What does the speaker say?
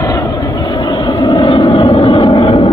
(no speech)